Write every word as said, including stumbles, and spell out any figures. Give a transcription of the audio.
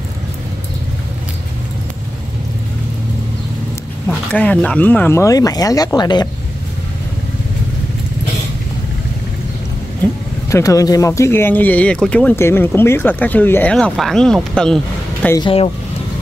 Một cái hình ảnh mà mới mẻ rất là đẹp. Thường thường thì một chiếc ghe như vậy cô chú anh chị mình cũng biết là các sư vẽ là khoảng một tuần tùy theo.